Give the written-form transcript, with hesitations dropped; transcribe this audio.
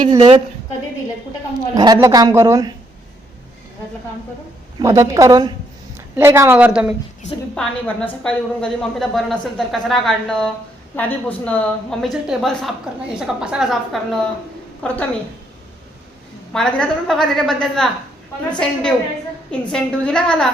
दिलेत. कधी दिलेत? कुठे कमवायला? घरातलं काम करून. घरातलं काम करून? मदत करून लय कामं करतो मी. जसं की पाणी भरणं, सकाळी उठून कधी मम्मीला बरं नसेल तर कचरा काढणं, लादी पुसणं, मम्मीचं टेबल साफ करणं, हे सगळं पसारा साफ करणं करतो मी. मला दिला तुम्ही बघा त्याच्याबद्दलचा इन्सेंटिव्ह. इन्सेंटिव्ह दिला मला.